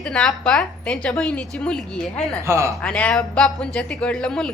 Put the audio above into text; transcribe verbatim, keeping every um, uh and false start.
ना आप्पा त्यांच्या बहिणीची मुलगी आहे, हाय ना? हा. आणि आ- बापूंच्या तिकडलं मुलगा.